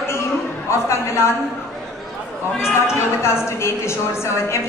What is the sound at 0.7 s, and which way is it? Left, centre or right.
Speech, left.